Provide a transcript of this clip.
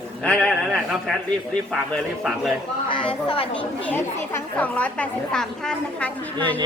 ได้ได้ได้ได้น้องแคทรีบรีบฝากเลยรีบฝากเลย สวัสดีพี่ FC ทั้ง 283 ท่านนะคะที่มา